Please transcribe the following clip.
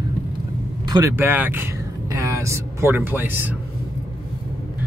Put it back as poured in place.